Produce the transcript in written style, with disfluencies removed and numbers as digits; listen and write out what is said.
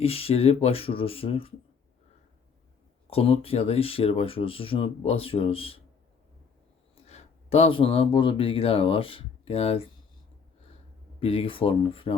İş yeri başvurusu, konut ya da iş yeri başvurusu, şunu basıyoruz. Daha sonra burada bilgiler var. Genel bilgi formu falan.